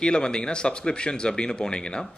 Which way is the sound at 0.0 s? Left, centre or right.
Left.